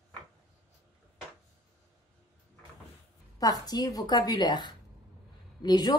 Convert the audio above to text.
Partie vocabulaire. Les jours.